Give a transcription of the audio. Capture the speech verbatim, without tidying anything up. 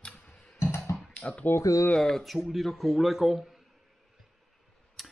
Jeg har drukket øh, to liter cola i går.